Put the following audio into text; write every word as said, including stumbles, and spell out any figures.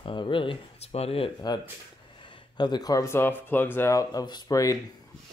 Uh, really, that's about it. I have the carbs off, plugs out. I've sprayed.